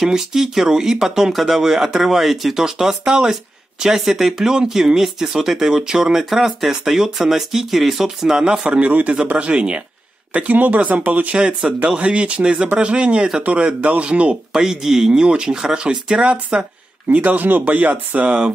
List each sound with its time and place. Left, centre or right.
0.0 s speech: centre
8.6 s speech: right
11.3 s speech: right